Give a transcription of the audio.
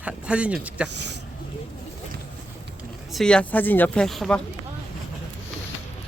사진 좀 찍자. 수희야, 사진 옆에 서봐.